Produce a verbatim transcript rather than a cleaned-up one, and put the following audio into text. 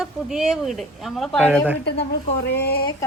പുതിയ വീട്. നമ്മളെ പഴയ വീട്ടിൽ നമ്മൾ കൊറേ.